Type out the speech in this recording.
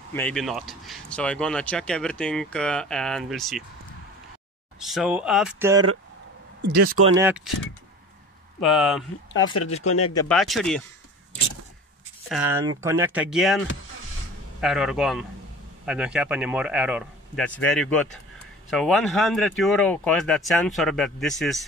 maybe not. So I'm gonna check everything and we'll see. So after disconnect the battery and connect again, error gone. I don't have any more error. That's very good. So 100 euro cost that sensor, but this is